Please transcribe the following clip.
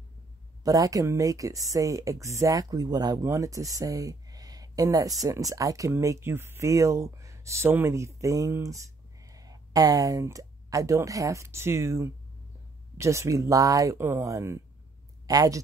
But I can make it say exactly what I wanted to say. In that sentence, I can make you feel so many things. And I don't have to just rely on adjectives.